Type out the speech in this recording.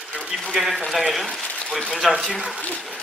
그리고 이쁘게 변장해준 우리 분장팀.